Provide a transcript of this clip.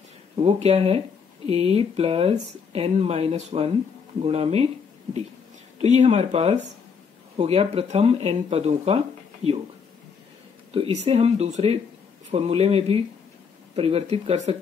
वो क्या है, a plus n minus 1 गुणा में d। तो ये हमारे पास हो गया प्रथम n पदों का योग। तो इसे हम दूसरे फॉर्मूले में भी परिवर्तित कर सकते।